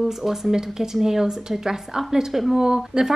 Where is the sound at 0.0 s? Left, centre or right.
Centre.